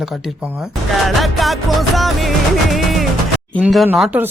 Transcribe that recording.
காட்டியிருப்பாங்க. இந்த நாட்டரச.